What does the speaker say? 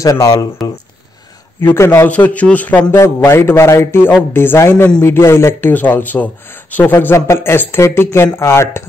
and all. You can also choose from the wide variety of design and media electives also. So for example, aesthetic and art.